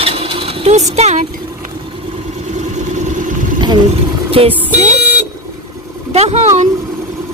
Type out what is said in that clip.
To start. And this is the horn.